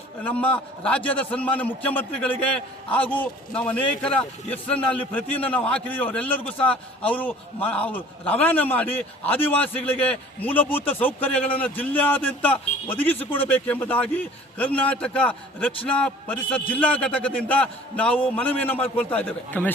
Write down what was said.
ನಮ್ಮ ರಾಜ್ಯದ ಸನ್ಮಾನ್ಯ ಮುಖ್ಯಮಂತ್ರಿಗಳಿಗೆ ಹಾಗೂ ನಾವು ಅನೇಕರ ಹೆಸರನ್ನು ಅಲ್ಲಿ ಪ್ರತಿಯನ್ನು ನಾವು ಹಾಕಿದೀವಿ. ಅವರೆಲ್ಲರಿಗೂ ಸಹ ಅವರು ರವಾನೆ ಮಾಡಿ ಆದಿವಾಸಿಗಳಿಗೆ ಮೂಲಭೂತ ಸೌಕರ್ಯಗಳನ್ನು ಜಿಲ್ಲೆಯಾದ್ಯಂತ ಒದಗಿಸಿಕೊಡಬೇಕೆಂಬುದಾಗಿ ಕರ್ನಾಟಕ ರಕ್ಷಣಾ ಪರಿಷತ್ ಜಿಲ್ಲಾ ಘಟಕದಿಂದ ನಾವು ಮನವಿಯನ್ನು ಮಾಡಿಕೊಳ್ತಾ ಇದ್ದೇವೆ.